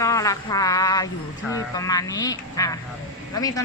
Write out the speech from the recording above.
ก็ราคาอยู่ที่ประมาณนี้ อ่ะ แล้วมีตัว